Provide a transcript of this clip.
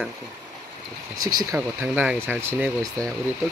않고 이렇게 씩씩하고 당당하게 잘 지내고 있어요. 우리.